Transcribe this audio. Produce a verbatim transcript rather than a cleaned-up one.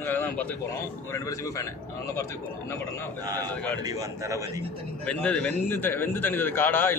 தான் படத்துக்கு போகிறோம். ஒரு ரெண்டு பேரும் சிம்பு ஃபேனு, அதனால தான் படத்துக்கு போகிறோம். என்ன படம்னா வெந்து தணிந்தது காடு. ஒன்லி ஒன் தளபதி. வெந்தது வெந்து த- வெந்து தணிந்தது காடா.